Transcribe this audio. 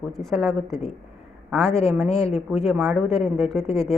ಪೂಜಿಸಲಾಗುತ್ತದೆ. ಆದರೆ ಮನೆಯಲ್ಲಿ ಪೂಜೆ ಮಾಡುವುದರಿಂದ ಜೊತೆಗೆ.